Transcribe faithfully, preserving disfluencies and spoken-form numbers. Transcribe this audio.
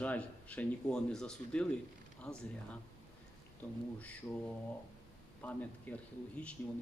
Жаль, ще нікого не засудили, а зря. Тому що пам'ятки археологічні, вони.